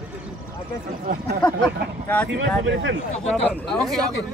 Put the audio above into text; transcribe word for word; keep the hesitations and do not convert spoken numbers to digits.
Okay, okay.